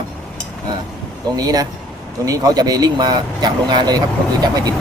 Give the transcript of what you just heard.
ตรงนี้นะ ตรงนี้เขาจะเบลิ่งมาจากโรงงานเลยครับ ก็คือจะไม่ติด